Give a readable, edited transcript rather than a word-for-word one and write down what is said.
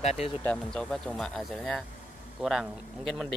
Tadi sudah mencoba, cuma hasilnya kurang. Mungkin mending.